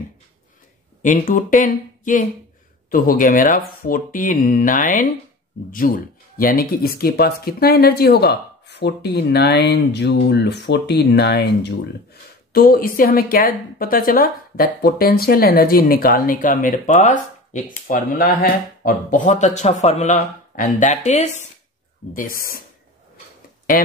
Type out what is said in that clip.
into 10, ये तो हो गया मेरा 49 जूल। यानी कि इसके पास कितना एनर्जी होगा, 49 जूल, 49 जूल। तो इससे हमें क्या पता चला, that potential energy निकालने का मेरे पास एक फॉर्मूला है और बहुत अच्छा formula, and that is this.